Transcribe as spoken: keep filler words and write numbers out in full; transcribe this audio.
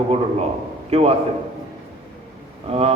ল কেউ আছেন?